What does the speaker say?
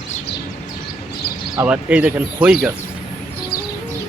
আবার এই দেখেন খই গাছ।